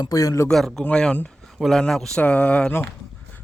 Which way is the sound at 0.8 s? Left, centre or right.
Centre.